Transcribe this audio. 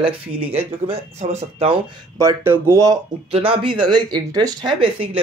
अलग फीलिंग है जो कि मैं समझ सकता हूँ। बट गोवा उतना भी ज़्यादा इंटरेस्ट है बेसिक।